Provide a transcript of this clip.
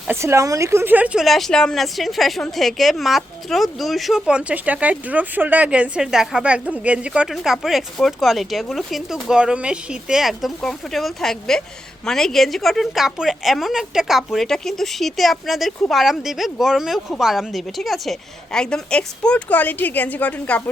আসসালামু আলাইকুম স্যার, চলে আসলাম নাসরিন ফ্যাশন থেকে। মাত্র 250 টাকায় ড্রপ শোল্ডার গেঞ্জের দেখাবো, একদম গেঞ্জি কটন কাপড়, এক্সপোর্ট কোয়ালিটি। এগুলো কিন্তু গরমে শীতে একদম কমফোর্টেবল থাকবে। মানে গেঞ্জি কটন কাপড় এমন একটা কাপড়, এটা কিন্তু শীতে আপনাদের খুব আরাম দিবে, গরমেও খুব আরাম দিবে, ঠিক আছে? একদম এক্সপোর্ট কোয়ালিটি গেঞ্জি কটন কাপড়।